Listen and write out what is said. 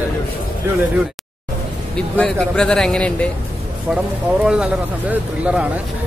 Big brother എങ്ങനെയുണ്ട്? പടം overall നല്ല രസമുണ്ട്, ത്രില്ലറാണ്.